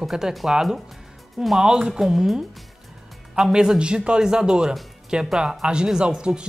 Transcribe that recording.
Qualquer teclado, um mouse comum, a mesa digitalizadora, que é para agilizar o fluxo de